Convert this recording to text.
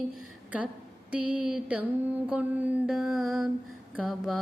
கட்டிடங்கொண்டான்.